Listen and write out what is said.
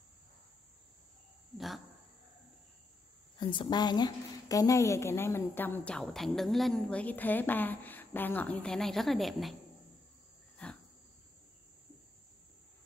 Đó. Hình số 3 nhé. Cái này mình trồng chậu thẳng đứng lên với cái thế ba ngọn như thế này rất là đẹp này. Đó.